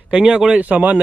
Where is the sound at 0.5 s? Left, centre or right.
Right.